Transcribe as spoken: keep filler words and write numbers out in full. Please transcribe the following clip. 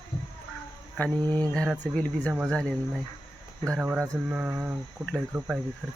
आणि घराचं बिल बी जमा झालेलं नाही. घरावर अजून अं, कुठला एक रुपया बी खर्च.